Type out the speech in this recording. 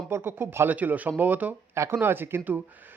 সম্পর্ক খুব ভালো ছিল, সম্ভবত এখনও আছে, কিন্তু।